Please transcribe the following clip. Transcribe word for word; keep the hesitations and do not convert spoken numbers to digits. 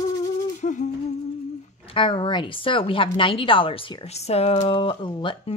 Alrighty, so we have ninety dollars here. So let